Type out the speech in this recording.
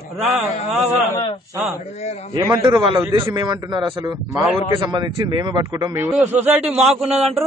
ఏమంటారు వాళ్ళ ఉద్దేశం? ఏమంటున్నారు అసలు? మా ఊరికి సంబంధించి మేమే పట్టుకుంటాం, మీ ఊరు సొసైటీ మాకున్నది అంటారు.